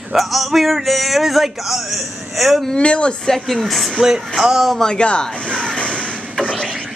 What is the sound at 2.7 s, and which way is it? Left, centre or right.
Speech, left.